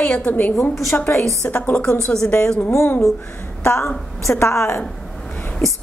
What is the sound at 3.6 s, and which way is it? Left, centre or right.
A woman's voice, left.